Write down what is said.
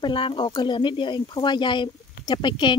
ไปล้างออกก็เหลือนิดเดียวเอง เพราะว่ายายจะไปแกง